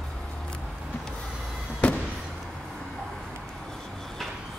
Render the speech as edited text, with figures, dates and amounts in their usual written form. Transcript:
(no speech)